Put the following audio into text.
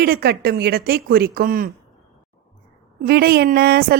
வீடு கட்டும் இடத்தை குறிக்கும். விடை என்ன?